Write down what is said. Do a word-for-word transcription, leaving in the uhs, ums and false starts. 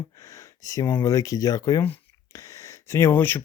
Всім вам велике дякую. Сьогодні я хочу.